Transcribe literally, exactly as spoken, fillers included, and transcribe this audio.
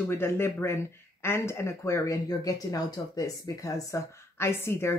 With a Libran and an Aquarian, you're getting out of this because uh, I see there.